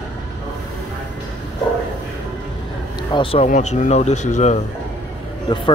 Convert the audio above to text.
Also, I want you to know this is the first.